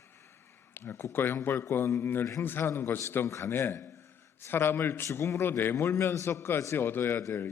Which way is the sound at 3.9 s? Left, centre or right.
Left.